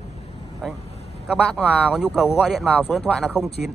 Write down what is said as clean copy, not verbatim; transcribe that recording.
Đấy. Các bác mà có nhu cầu gọi điện vào số điện thoại là 09.